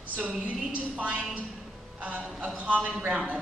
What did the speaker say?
So you need to find a common ground.